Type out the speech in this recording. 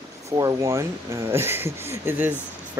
4-1. It is.